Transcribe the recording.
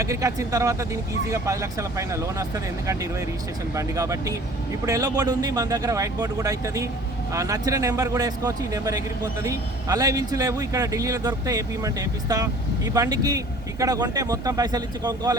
దగ్గరికి వచ్చిన తర్వాత దీనికి ఈజీగా 10 లక్షల పైన లోన్ వస్తుంది, ఎందుకంటే 20 రిజిస్ట్రేషన్ బండి కాబట్టి. ఇప్పుడు ఎల్లో బోర్డు ఉంది మన దగ్గర, వైట్ బోర్డు కూడా అవుతుంది. నచ్చిన నెంబర్ కూడా వేసుకోవచ్చు, ఈ నెంబర్ ఎగిరిపోతుంది. అలాయ్ వీల్స్ లేవు, ఇక్కడ ఢిల్లీలో దొరికితే ఏపీమంటే ఏపిస్తా. ఈ బండికి ఇక్కడ కొంటే మొత్తం పైసలు ఇచ్చి కొనుక్కోవాలి.